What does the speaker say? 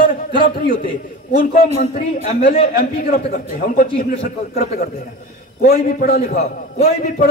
Corrupt नहीं होते, उनको मंत्री, MLA, MP corrupt करते हैं, उनको chief minister corrupt करते हैं। कोई भी पढ़ा लिखा, कोई भी पढ़ा।